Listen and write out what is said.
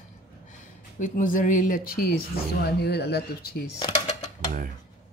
With mozzarella cheese. This one here, a lot of cheese. There.